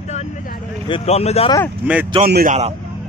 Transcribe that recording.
ये डॉन में जा रहा है, मैं जॉन में जा रहा हूँ।